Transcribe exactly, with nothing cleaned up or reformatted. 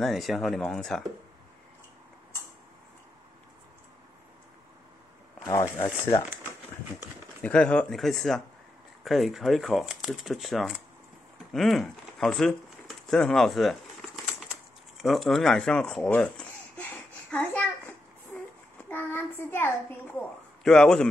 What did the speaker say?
那你先喝柠檬红茶。好，来吃啊！你可以喝，你可以吃啊，可以喝一口就就吃啊。嗯，好吃，真的很好吃，有有奶香的口味。好像吃刚刚吃掉的苹果。对啊，为什么？